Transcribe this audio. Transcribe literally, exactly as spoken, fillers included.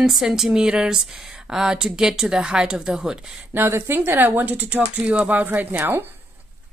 Centimeters uh, to get to the height of the hood. Now, the thing that I wanted to talk to you about right now.